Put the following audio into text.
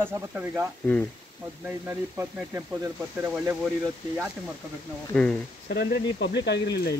ಸಹ ಬರ್ತವೆ ಈಗ. 15 ಮೇಲೆ 20 ಮೇಲೆ ಟೆಂಪೋದಲ್ಲಿ ಬರ್ತಾರೆ. ಒಳ್ಳೆ ಬೋರ್ ಇರೋದಕ್ಕೆ ಯಾಕೆ ಮಾಡ್ಕೋಬೇಕು ನಾವು? ಸರ್, ಅಂದರೆ ನೀವು ಪಬ್ಲಿಕ್ ಆಗಿರಲಿಲ್ಲ.